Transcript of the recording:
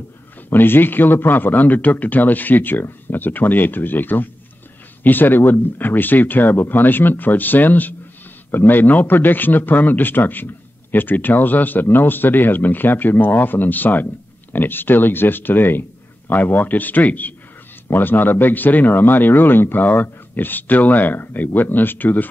When Ezekiel the prophet undertook to tell its future, that's the 28th of Ezekiel, he said it would receive terrible punishment for its sins, but made no prediction of permanent destruction. History tells us that no city has been captured more often than Sidon, and it still exists today. I've walked its streets. While it's not a big city nor a mighty ruling power, it's still there, a witness to the